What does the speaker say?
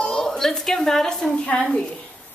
Let's give Madison candy.